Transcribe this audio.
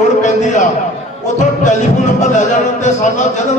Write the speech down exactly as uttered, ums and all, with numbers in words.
لوڑ پیندی آ، اوتھوں Tally phone number لے جان تے ساڈا جدوں۔